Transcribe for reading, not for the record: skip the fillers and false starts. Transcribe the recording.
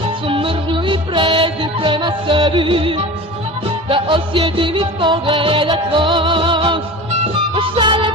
Svu mržnju i prezir prema sebi da osjetim iz pogleda tvog. Baš sada.